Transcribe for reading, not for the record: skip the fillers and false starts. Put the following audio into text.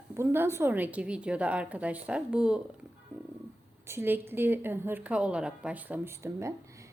Bundan sonraki videoda arkadaşlar bu çilekli hırka olarak başlamıştım ben.